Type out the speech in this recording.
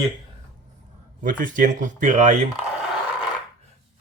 В оцю стінку впираємо.